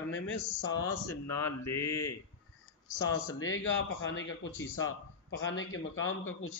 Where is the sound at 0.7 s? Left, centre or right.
Centre.